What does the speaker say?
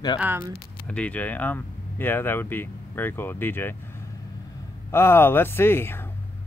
Yeah. A DJ. Yeah, that would be very cool. DJ. Let's see.